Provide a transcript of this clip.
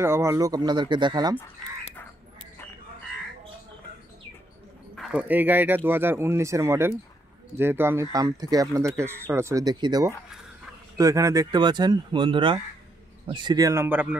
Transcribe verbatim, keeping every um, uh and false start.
Overlook আপনাদেরকে দেখালাম। তো এই গাড়িটা দু হাজার উনিশের মডেল, যেহেতু আমি পাম্প থেকে আপনাদেরকে সরাসরি দেখিয়ে দেবো। তো এখানে দেখতে পাচ্ছেন বন্ধুরা, সিরিয়াল নাম্বার আপনার।